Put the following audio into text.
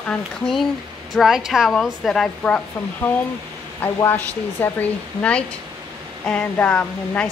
On clean, dry towels that I've brought from home. I wash these every night, and they're nice.